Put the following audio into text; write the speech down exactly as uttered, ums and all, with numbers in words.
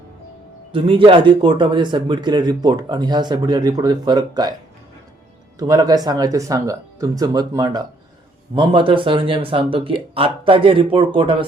तुम्ही जे आधी कोर्टामध्ये सबमिट केले रिपोर्ट आणि ह्या सबमिट केलेल्या रिपोर्टमध्ये फरक काय? तुम्हाला काय सांगायचं ते सांगा, तुमचं मत मांडा. मग मात्र सरंजामी सांगतो की आत्ता जे रिपोर्ट कोर्टामध्ये.